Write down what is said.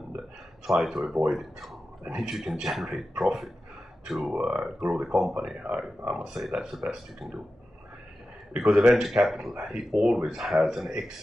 Try to avoid it. And if you can generate profit to grow the company, I must say that's the best you can do. Because a venture capital, he always has an exit.